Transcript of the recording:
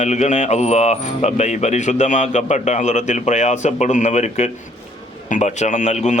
നൽകണേ അല്ലാ. റബ്ബേ, ഈ പരിശുദ്ധമാക്കപ്പെട്ട ഹളറത്തിൽ പ്രയാസപ്പെടുന്നവർക്ക് ഭക്ഷണം നൽകുന്ന